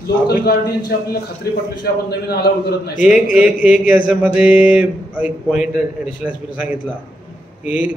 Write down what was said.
Local गार्डियनची आपल्याला खात्री पटल्याशिवाय आपण नवीन अलाउड करत नाही. एक याच्यामध्ये एक पॉईंट ॲडिशनल SPने सांगितला की.